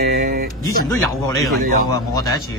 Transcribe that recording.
以前都有喎，你嚟過喎，我第一次。